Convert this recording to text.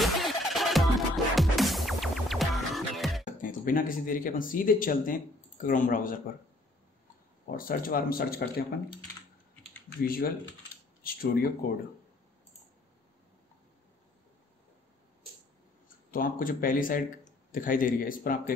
सकते हैं। तो बिना किसी देरी के अपन सीधे चलते हैं क्रोम ब्राउज़र पर और सर्च बार में सर्च करते हैं अपन visual studio code. तो आपको जो पहली साइट दिखाई दे रही है इस पर आप क्लिक।